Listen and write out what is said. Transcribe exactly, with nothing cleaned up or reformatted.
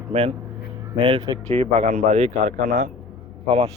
Mail factory, বাগান বাড়ি, কারখানা, কমার্শিয়াল।